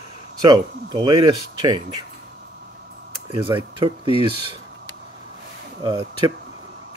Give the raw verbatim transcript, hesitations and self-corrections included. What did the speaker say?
So the latest change is I took these uh, tip.